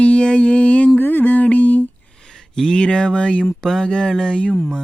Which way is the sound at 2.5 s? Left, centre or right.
Centre.